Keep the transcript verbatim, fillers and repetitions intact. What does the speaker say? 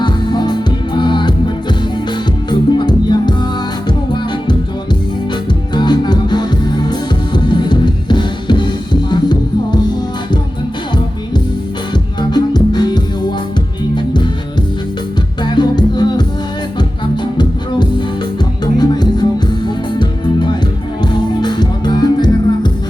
เพราะมีมารผจญสุดปัญญาเพราะว่าจน จากหน้ามนต์ สิ้นใจ มาสู่ขอเพราะเงินพอมี งานทั้งปีหวังมีเงิน แต่อกเอ๋ยต้องกลับช่องตรงหวังไว้ไม่สมคงมีเงินไม่พอพอตาใจรัก